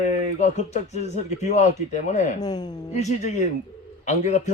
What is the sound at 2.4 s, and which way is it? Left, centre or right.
Speech, centre.